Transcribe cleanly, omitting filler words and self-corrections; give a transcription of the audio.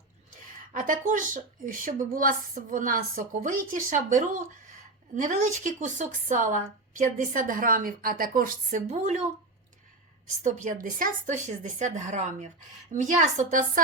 А також, щоб була вона соковитіша, беру невеличкий кусок сала 50 грамів, а також цибулю 150-160 грамів. М'ясо та сало.